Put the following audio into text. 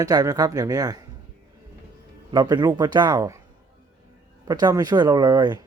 ใจไหมครับอย่างนี้ เราเป็นลูกพระเจ้า พระเจ้าไม่ช่วยเราเลย